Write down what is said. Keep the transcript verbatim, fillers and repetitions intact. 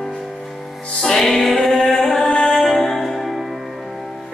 Stay where I am.